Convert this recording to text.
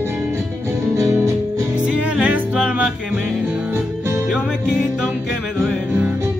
Y si él es tu alma gemela, yo me quito aunque me duela.